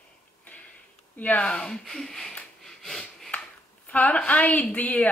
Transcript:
Yeah. Fun idea.